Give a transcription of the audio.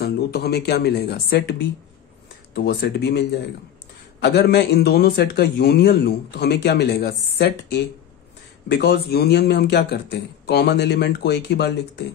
लूं तो हमें क्या मिलेगा? सेट बी, तो वो सेट बी मिल जाएगा। अगर मैं इन दोनों सेट का यूनियन लूं तो हमें क्या मिलेगा? Set A, because union में हम क्या करते हैं? कॉमन एलिमेंट को एक ही बार लिखते हैं।